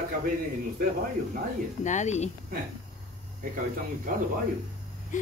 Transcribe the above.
Café en usted, Fallo, nadie. Nadie. El café está muy caro, Fallo.